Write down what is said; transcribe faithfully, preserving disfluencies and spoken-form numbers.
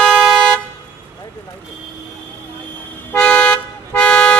(no speech)